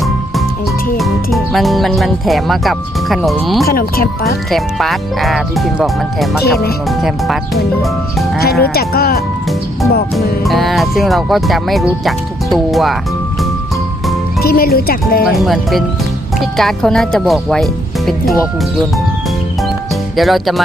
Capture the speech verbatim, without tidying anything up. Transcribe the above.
อันนี้เท่อันนี้เท่ มันมันมันแถมมากับขนม ขนมแคมปัส แคมปัสอ่าพี่พิมพ์บอกมันแถมมากับขนมแคมปัส ตัวนี้ ใครรู้จักก็บอกมา อ่าซึ่งเราก็จะไม่รู้จักทุกตัว ที่ไม่รู้จักเลย มันเหมือนเป็นพี่การ์ดเขาน่าจะบอกไว้เป็นตัวหุ่นยนต์ เดี๋ยวเราจะมา